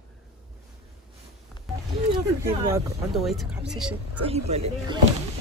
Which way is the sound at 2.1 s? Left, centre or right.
Centre.